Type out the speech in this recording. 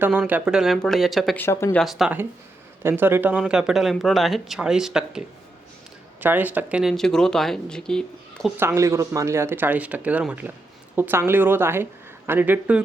Return on capital employed याच्यापेक्षा पण जास्त आहे. त्यांचं return on capital employed आहे 40%. 40 टक्क्याने यांची ग्रोथ आहे, जी की खूप चांगली ग्रोथ मानली जाते. 40% जर म्हटलं, खूप चांगली ग्रोथ आहे. आणि डेट टू